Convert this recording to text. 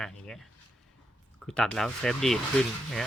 อย่างเงี้ย คือตัดแล้ว safe ดีดขึ้นเงี้ย